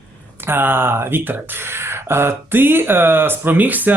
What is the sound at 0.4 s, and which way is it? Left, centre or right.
Speech, right.